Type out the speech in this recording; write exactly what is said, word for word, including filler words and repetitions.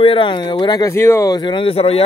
Hubieran, hubieran crecido, se hubieran desarrollado.